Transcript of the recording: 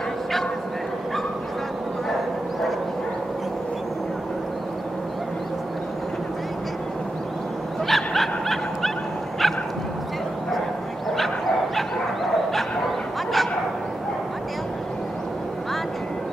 待て。待てよ。待て。